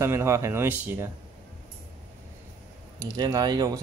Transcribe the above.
上面的话很容易洗的，你直接拿一个无。